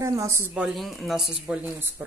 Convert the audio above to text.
Nossos bolinhos.